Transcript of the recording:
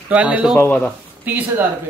12 ले लो। छुपा हुआ था। 30,000 रुपये।